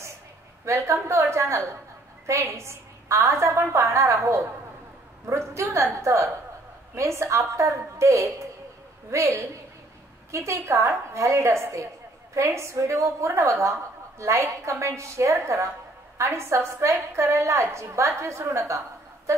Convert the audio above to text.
Welcome to our channel. Friends, आज आपण पाहणार आहोत मृत्यूनंतर means after death will किती काळ व्हॅलिड असते. फ्रेंड्स, व्हिडिओ पूर्ण बघा, like, comment, share करा आणि सबस्क्राईब करायला अजिबात विसरू नका. तर.